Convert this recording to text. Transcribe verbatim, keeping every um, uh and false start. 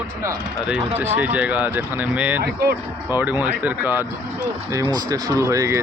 আর এই হচ্ছে সেই জায়গা যেখানে মেন বাবরি মসজিদের কাজ এই মুহূর্তে শুরু হয়ে গিয়েছে।